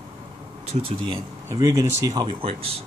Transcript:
2 to the n. And we're going to see how it works.